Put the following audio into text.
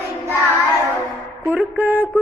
കുറുക്ക.